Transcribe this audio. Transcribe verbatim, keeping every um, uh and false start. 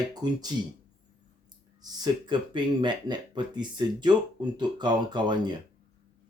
Kunci sekeping magnet peti sejuk untuk kawan-kawannya.